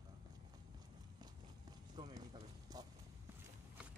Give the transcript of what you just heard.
一目見た時、あ。